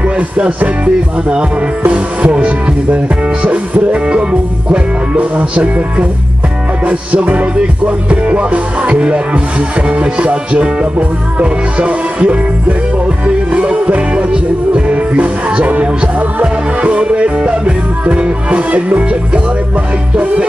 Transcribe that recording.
Questa settimana, positive sempre e comunque. Allora sai perché? Adesso ve lo dico anche qua, che la musica è un messaggio da molto so, io devo dirlo per la gente, bisogna usarla correttamente e non cercare mai troppe.